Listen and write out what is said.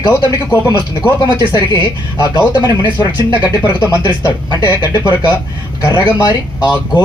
గౌతమునికి కోపం వస్తుంది. కోపం వచ్చేసరికి ఆ గౌతముని మునీశ్వరుడు చిన్న గడ్డి పొరకతో మంత్రిస్తాడు. అంటే గడ్డి పొరక కర్రగా మారి ఆ.